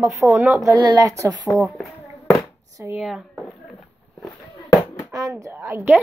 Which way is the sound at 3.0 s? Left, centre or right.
Centre.